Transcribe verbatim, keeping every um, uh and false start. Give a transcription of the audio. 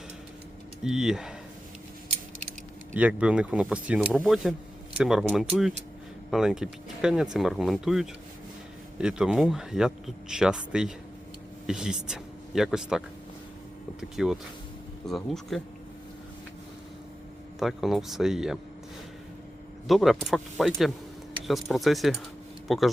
І якби в них воно постійно в роботі, цим аргументують, маленьке підтікання, цим аргументують. І тому я тут частий гість. Якось так. От такі от заглушки. Так воно все є. Добре, по факту пайки. Зараз в процесі покажу.